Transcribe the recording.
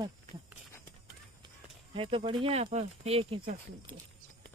है तो बढ़िया, पर एक इंसान सूख गया।